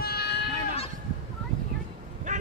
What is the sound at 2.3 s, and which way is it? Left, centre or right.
Vehicle, right.